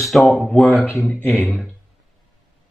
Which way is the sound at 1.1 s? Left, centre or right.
Left.